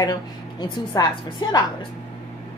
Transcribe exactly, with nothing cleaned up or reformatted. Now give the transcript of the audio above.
Item and two sides for ten dollars.